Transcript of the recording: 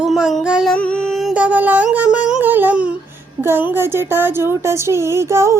మంగళం ధవలాంగ మంగళం గంగజటాజూట శ్రీ.